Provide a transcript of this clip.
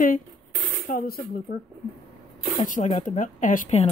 Okay, call this a blooper. Actually, I got the ash pan.